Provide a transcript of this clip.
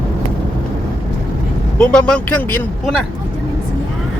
ปุ้มเบิ่งเบิ่งเครื่องบินพูดนะ โอ้ยจะเป็นเสีย